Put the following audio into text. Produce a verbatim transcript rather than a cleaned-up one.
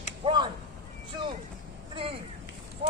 One, two, three, four.